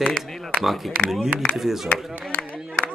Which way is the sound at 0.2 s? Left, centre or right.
Centre.